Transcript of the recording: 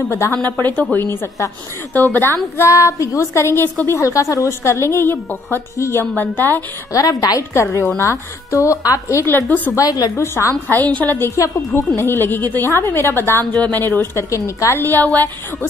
बादाम ना पड़े तो हो ही नहीं सकता। तो बादाम का आप यूज़ करेंगे, इसको भी हल्का सा रोस्ट कर लेंगे, ये बहुत ही यम बनता है। अगर आप डाइट कर रहे हो ना तो आप एक लड्डू सुबह एक लड्डू शाम खाए, इंशाल्लाह देखिए आपको भूख नहीं लगेगी। तो यहाँ पे मेरा बादाम जो है मैंने रोस्ट करके निकाल लिया हुआ है।